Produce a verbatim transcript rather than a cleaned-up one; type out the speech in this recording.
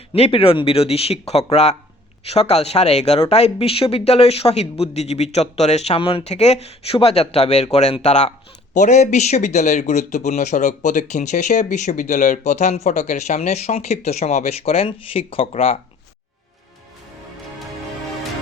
নিপীড়ন বিরোধী শিক্ষকরা। সকাল সাড়ে এগারোটায় বিশ্ববিদ্যালয়ের শহীদ বুদ্ধিজীবী চত্বরের সামনে থেকে শোভাযাত্রা বের করেন তারা। পরে বিশ্ববিদ্যালয়ের গুরুত্বপূর্ণ সড়ক প্রদক্ষিণ শেষে বিশ্ববিদ্যালয়ের প্রধান ফটকের সামনে সংক্ষিপ্ত সমাবেশ করেন শিক্ষকরা।